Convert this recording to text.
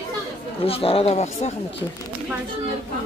Rujlara da baksak mı ki? Ben şunları.